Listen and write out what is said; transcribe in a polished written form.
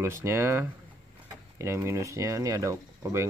Plusnya, ini yang minusnya, ini ada obeng.